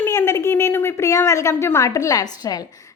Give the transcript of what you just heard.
అందరికీ, నేను మీ Priya. Welcome to Mater lifestyle.